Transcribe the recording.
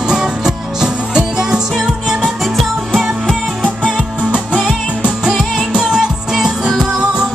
Have cash. They got Junior, but they don't have Hank. Hank, Hank, Hank. The rest is long.